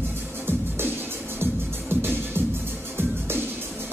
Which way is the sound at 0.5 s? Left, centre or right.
Right.